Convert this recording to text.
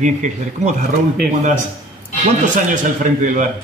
Bien, Hessler. ¿Cómo estás, Raúl? ¿Cómo andás? ¿Cuántos años al frente del bar?